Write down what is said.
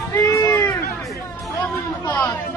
Steve!